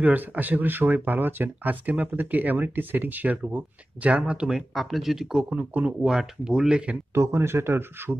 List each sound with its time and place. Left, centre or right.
0.0 s speech: right
4.7 s speech: centre
5.7 s speech: right
6.0 s speech: centre
7.2 s speech: right